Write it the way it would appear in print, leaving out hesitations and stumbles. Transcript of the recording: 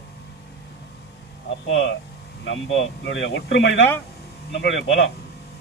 அப்போ நம்மளுடைய ஒற்றுமை தான் நம்மளுடைய பலம்.